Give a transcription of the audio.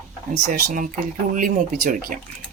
അതിനുശേഷം നമുക്ക് ഇതിലേക്ക് ഉള്ളി മൂപ്പിച്ചൊഴിക്കാം.